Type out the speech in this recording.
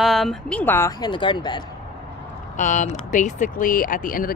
Meanwhile, here in the garden bed, basically at the end of the